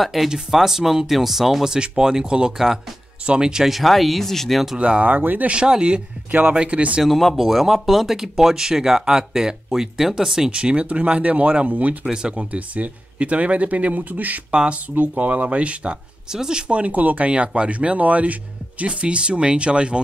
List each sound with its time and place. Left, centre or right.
0.0 s speech: centre
3.7 s speech: centre
4.7 s speech: right
5.1 s speech: right
5.5 s speech: centre
7.1 s speech: centre; by 12.0 s right
12.0 s speech: centre
12.5 s speech: right
14.5 s speech: right
16.3 s speech: centre